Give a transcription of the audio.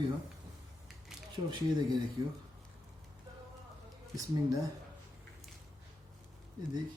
Çok şeye de gerek yok. Bismillah dedik.